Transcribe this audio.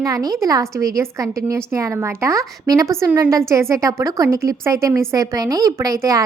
అని ఇది last videos continuation అనమాట. మినప సున్నుండలు చేసేటప్పుడు కొన్ని క్లిప్స్ అయితే మిస్ అయిపోయినాయి, ఇప్పుడైతే.